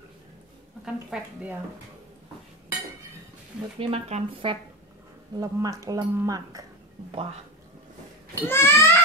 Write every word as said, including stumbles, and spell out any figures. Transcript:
Makan fat dia. Buat Mi makan fat, lemak-lemak. Wah.